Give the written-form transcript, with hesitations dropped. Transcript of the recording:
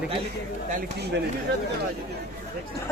তাহলে কিনবেন।